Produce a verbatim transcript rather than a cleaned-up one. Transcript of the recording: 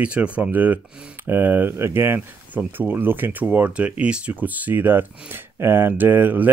From the uh, again from to looking toward the east, you could see that, and the